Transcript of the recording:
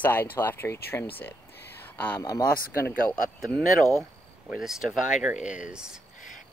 Side until after he trims it. I'm also going to go up the middle where this divider is.